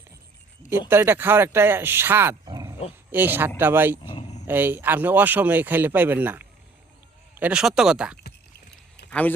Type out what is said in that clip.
ইফতারিটা খাওয়ার একটা স্বাদ, এই স্বাদটা ভাই এই আপনি অসময়ে খাইলে পাইবেন না, এটা সত্য কথা। আমি।